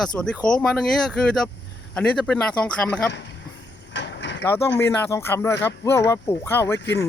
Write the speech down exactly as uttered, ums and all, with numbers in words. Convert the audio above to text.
ส่วนที่โค้งมาตรงนี้ก็คือจะอันนี้จะเป็นนาทองคำนะครับ เราต้องมีนาทองคำด้วยครับ เพื่อว่าปลูกข้าวไว้กิน